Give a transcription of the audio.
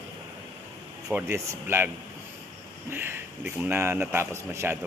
For this vlog. Hindi ko na natapos masyado.